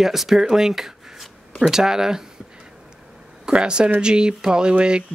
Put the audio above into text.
Got Spirit Link, Rattata, Grass Energy, Poliwag,